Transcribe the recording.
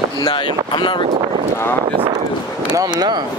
Nah, I'm not recording. Nah. Yes, it is. No, I'm not.